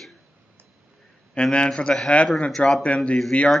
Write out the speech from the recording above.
And then for the head, we're going to drop in the VR